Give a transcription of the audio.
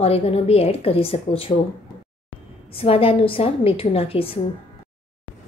Oregano બી add કરી શકો છો. સ્વાદાનુસાર મીઠું નાખીશું.